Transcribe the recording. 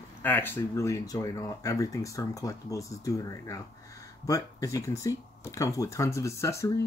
Actually really enjoying everything Storm Collectibles is doing right now. But as you can see, it comes with tons of accessories.